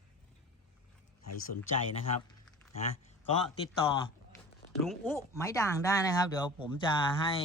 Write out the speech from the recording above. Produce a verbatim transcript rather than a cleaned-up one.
ใครสนใจนะครับ นะก็ติดต่อ ลุงอุไม้ด่างได้นะครับ เดี๋ยวผมจะให้